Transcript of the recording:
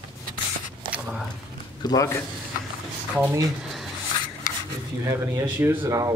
Good luck. Call me if you have any issues, and I'll